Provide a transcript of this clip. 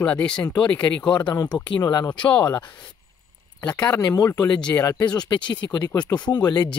Ha dei sentori che ricordano un pochino la nocciola. La carne è molto leggera, il peso specifico di questo fungo è leggero.